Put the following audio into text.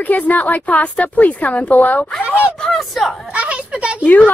Kids not like pasta? Please comment below. I hate pasta. I hate spaghetti. You